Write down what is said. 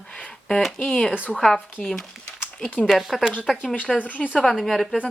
I słuchawki, i kinderka, także taki, myślę, zróżnicowany w miarę prezent.